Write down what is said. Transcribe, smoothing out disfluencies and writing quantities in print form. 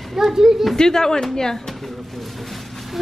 No, do this. Do that one, yeah.